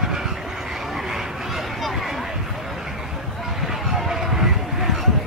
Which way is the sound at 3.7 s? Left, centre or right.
Centre.